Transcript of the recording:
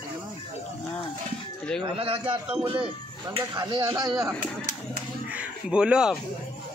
हाँ, देखो। खाना खा के आता बोले, मैंने खाने आना है यहाँ। बोलो आप।